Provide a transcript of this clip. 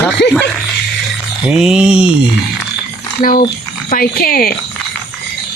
ครับ นี่ เราไปแค่